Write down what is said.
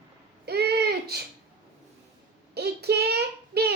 3, 2, 1.